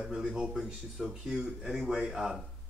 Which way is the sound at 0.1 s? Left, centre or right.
Centre.